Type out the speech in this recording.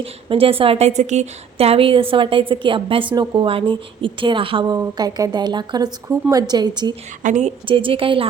म्हणजे असं वाटायचं की त्यावेळी असं वाटायचं की अभ्यास नको आणि इथे राहावं, काय काय द्यायला. खरंच खूप मज्जा यायची. आणि जे जे काही लहान.